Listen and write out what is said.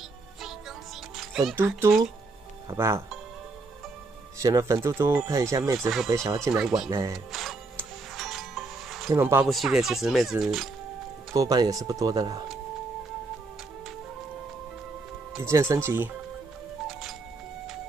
粉嘟嘟，好不好？选了粉嘟嘟，看一下妹子会不会想要进来玩呢？天龙八部系列其实妹子多半也是不多的啦。一键升级。